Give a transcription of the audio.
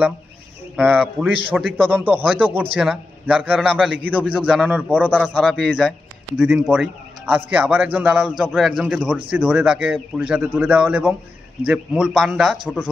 Police সঠিক তদন্ত হয়তো করছে না, যার কারণে আমরা লিখিত অভিযোগ জানানোর পরও তারা ছাড়া পেয়ে যায় 2 দিন পরেই। আজকে আবার একজন দালাল চক্রের একজনকে ধরছি, ধরে তাকে পুলিশ হাতে তুলে দেওয়া হলো এবং যে মূল পান্ডা ছোট।